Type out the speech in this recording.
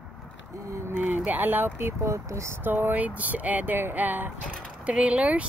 And they allow people to storage their trailers.